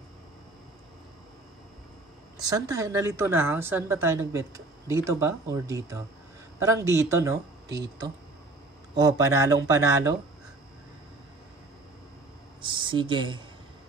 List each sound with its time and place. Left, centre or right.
2.3 s a woman's voice: centre
8.9 s a woman's voice: centre
12.8 s a woman's voice: centre